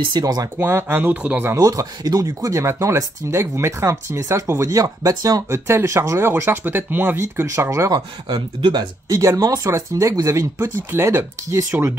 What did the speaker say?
C dans un coin, un autre dans un autre, et donc du coup, eh bien maintenant la Steam Deck vous mettra un petit message pour vous dire, bah tiens, tel chargeur recharge peut-être moins vite que le chargeur de base. Également sur la Steam Deck, vous avez une petite LED qui est sur le